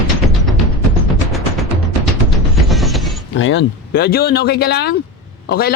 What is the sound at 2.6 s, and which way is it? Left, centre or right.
Music, centre.